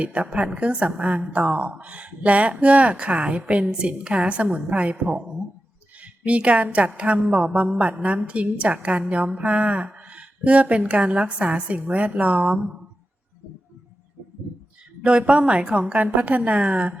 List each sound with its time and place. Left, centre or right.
0.0 s a woman's voice: right
15.0 s a woman's voice: right